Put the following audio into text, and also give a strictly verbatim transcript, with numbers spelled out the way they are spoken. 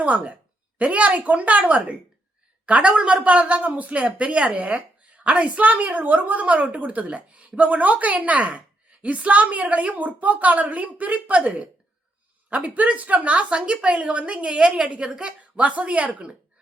பண்ணுவாங்க, பெரியாரை கொண்டாடுவார்கள். கடவுள் மறுப்பாளர் தாங்க முஸ்லிம் பெரியாரு. ஆனா இஸ்லாமியர்கள் ஒருபோதும் அவரை விட்டு கொடுத்ததில்ல. இப்ப உங்க நோக்கம் என்ன? இஸ்லாமியர்களையும் முற்போக்காளர்களையும் பிரிப்பது. அப்படி பிரிச்சிட்டோம்னா சங்கி பயலுக வந்து இங்க ஏறி அடிக்கிறதுக்கு வசதியா இருக்குன்னு.